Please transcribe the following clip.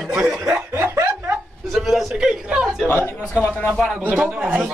Żeby dać jakaś kreacja. Ale niech on schowa ten aparat, bo to wiadomo, że...